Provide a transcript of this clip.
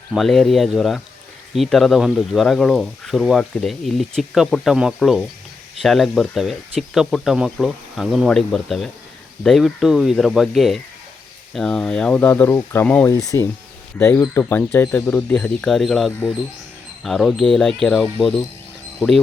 Malaria ಜ್ವರ, ಈ ಥರದ ಒಂದು ಜ್ವರಗಳು ಶುರುವಾಗ್ತಿದೆ. ಇಲ್ಲಿ ಚಿಕ್ಕ ಪುಟ್ಟ ಮಕ್ಕಳು ಶಾಲೆಗೆ ಬರ್ತವೆ, ಚಿಕ್ಕ ಪುಟ್ಟ ಮಕ್ಕಳು ಅಂಗನವಾಡಿಗೆ ಬರ್ತವೆ. ದಯವಿಟ್ಟು ಇದರ ಬಗ್ಗೆ ಯಾವುದಾದರೂ ಕ್ರಮ ವಹಿಸಿ. ದಯವಿಟ್ಟು ಪಂಚಾಯತ್ ಅಭಿವೃದ್ಧಿ ಅಧಿಕಾರಿಗಳಾಗ್ಬೋದು, ಆರೋಗ್ಯ ಇಲಾಖೆಯವರಾಗ್ಬೋದು, ಕುಡಿಯುವ.